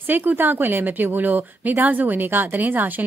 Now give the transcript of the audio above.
ဆေးကုသခွင့်လည်းမပြုဘူးလို့ မိသားစုဝင်တွေက သတင်းစာရှင်း